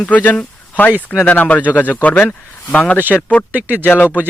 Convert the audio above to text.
প্রয়োজন হয় স্ক্রিনে দেওয়া নাম্বারে যোগাযোগ করবেন। বাংলাদেশের প্রত্যেকটি জেলা উপজেলা।